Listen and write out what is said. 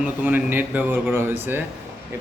উন্নত মানের নেট ব্যবহার করা হয়েছে।